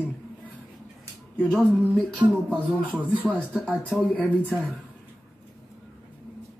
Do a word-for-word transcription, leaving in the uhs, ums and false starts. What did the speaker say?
You're just making up assumptions. This is why I, st- I tell you every time.